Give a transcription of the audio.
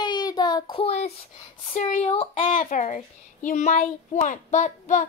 You the coolest cereal ever you might want, but